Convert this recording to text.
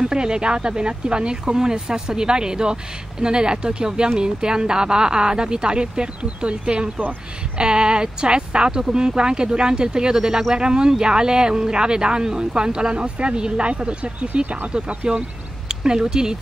Legata, ben attiva nel comune stesso di Varedo, non è detto che ovviamente andava ad abitare per tutto il tempo. C'è stato comunque anche durante il periodo della guerra mondiale un grave danno, in quanto alla nostra villa è stato certificato proprio nell'utilizzo.